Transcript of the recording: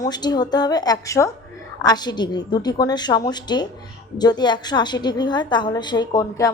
সমষ্টি হতে হবে 180 ডিগ্রি। দুটি কোণের সমষ্টি যদি 180 ডিগ্রি হয়, তাহলে সেই কোণকে।